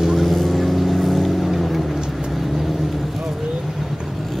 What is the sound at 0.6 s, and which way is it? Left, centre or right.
Vehicle, centre.